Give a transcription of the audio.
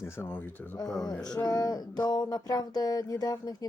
Niesamowite, zupełnie. Że do naprawdę niedawnych,